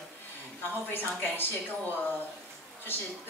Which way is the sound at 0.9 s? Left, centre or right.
Left.